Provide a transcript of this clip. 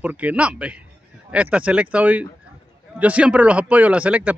Porque no, hombre, esta selecta hoy, yo siempre los apoyo, la selecta.